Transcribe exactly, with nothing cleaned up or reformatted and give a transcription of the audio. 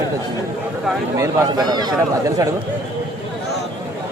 వచ్చింది. Mail pass పెట్టాలి. తెలుసు, అడుగు.